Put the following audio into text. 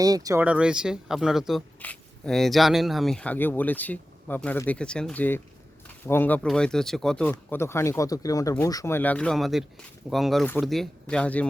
অনেক চওড়া রয়েছে। আপনারা তো জানেন, আমি আগেও বলেছি বা আপনারা দেখেছেন যে গঙ্গা প্রবাহিত হচ্ছে কতখানি, কত কিলোমিটার। বহু সময় লাগলো আমাদের গঙ্গার উপর দিয়ে জাহাজের।